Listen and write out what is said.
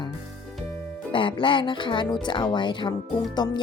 แบบแรกนะคะนุชจะเอาไว้ทำกุ้งต้ม